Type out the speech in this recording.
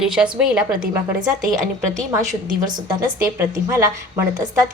पुरेशाच वेळेला प्रतिमाकडे जाते आणि प्रतिमा शुद्धीवर सुद्धा नसते. प्रतिमाला म्हणत असतात.